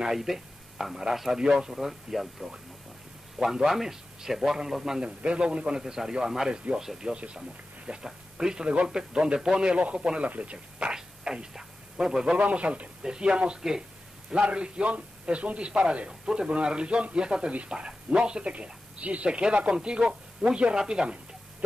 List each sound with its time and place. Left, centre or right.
0.0 s a man's voice: centre
5.0 s a man's voice: right
8.6 s speech: right
11.0 s a sound: centre
12.4 s speech: right
13.0 s speech: centre
13.6 s a man's voice: centre
14.3 s speech: right